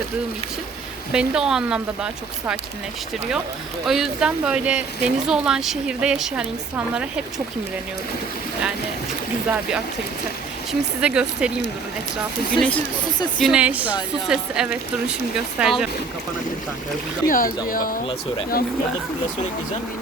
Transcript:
Yaşadığım için beni de o anlamda daha çok sakinleştiriyor. O yüzden böyle denizi olan şehirde yaşayan insanlara hep çok imreniyorum. Yani çok güzel bir aktivite. Şimdi size göstereyim, durun etrafı. Güneş, Su sesi çok güzel güneş, su ya. sesi, evet, durun şimdi göstereceğim. Kapanabilir kanka. Hızlıca ekleyeceğim Geldi ya. bak klasöre. Orada bir klasör ekleyeceğim.